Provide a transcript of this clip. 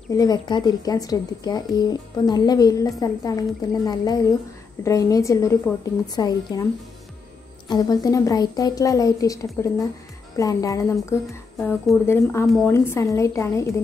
വെക്കാതിരിക്കാൻ ശ്രദ്ധിക്കുക. ഇപ്പോൾ നല്ല വെയിലുള്ള സ്ഥലത്താണെങ്കിൽ തന്നെ നല്ലൊരു ഡ്രെയിനേജ് ഉള്ളൊരു പോട്ടിംഗ് മിക്സ് ആയിരിക്കണം. അതുപോലെ തന്നെ ബ്രൈറ്റായിട്ടുള്ള ലൈറ്റ് ഇഷ്ടപ്പെടുന്ന പ്ലാന്റാണ്. നമുക്ക് കൂടുതലും ആ മോർണിംഗ് സൺലൈറ്റാണ് ഇതിന്.